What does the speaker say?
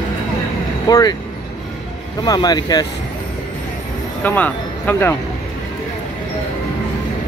Pour it. Come on, Mighty Cash. Come on, come down.